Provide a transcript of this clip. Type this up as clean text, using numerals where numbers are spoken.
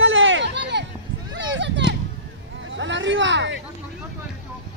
Dale arriba.